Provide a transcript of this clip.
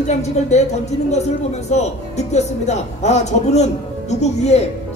장식을 내던지는 것을 보면서 느꼈습니다. 아, 저분은 누구 위에